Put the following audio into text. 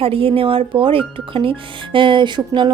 ছাড়িয়ে নেওয়ার পর একটুখানি শুকনো।